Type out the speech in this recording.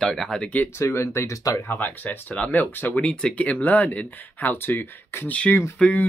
don't know how to get to, and they just don't have access to that milk. So we need to get him learning how to consume food.